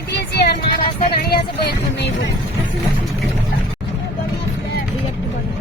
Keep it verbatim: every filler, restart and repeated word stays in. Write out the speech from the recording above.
দিয়েছি আর মা রাস্তায় দাঁড়িয়ে আছে বইয়ের জন্য এই বলে।